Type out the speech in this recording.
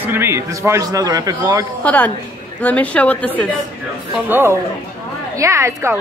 It's gonna be. This is probably just another epic vlog. Hold on. Let me show what this is. Hello. Yeah, it's got.